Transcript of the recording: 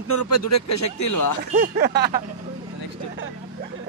800 ರೂಪಾಯಿ ದುಡಿಯೋಕ್ಕೆ ಶಕ್ತಿ ಇಲ್ವಾ? ನೆಕ್ಸ್ಟ್.